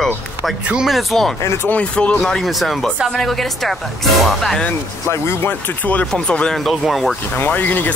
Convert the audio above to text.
Like 2 minutes long, and it's only filled up not even $7. So I'm going to go get a Starbucks. Wow. Bye. And we went to 2 other pumps over there and those weren't working. And why are you going to get